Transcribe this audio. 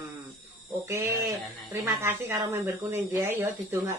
Oke, terima kasih karo memberku ning dia ya didongak.